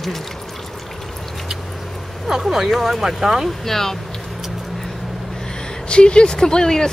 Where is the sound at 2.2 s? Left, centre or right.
Centre.